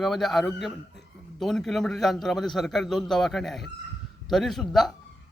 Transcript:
भागामध्ये आरोग्य 2 किलोमीटरच्या अंतरामध्ये सरकारी 2 दवाखाने आहेत, तरीसुद्धा.